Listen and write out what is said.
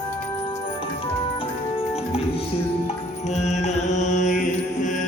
വിശുദ്ധനായ.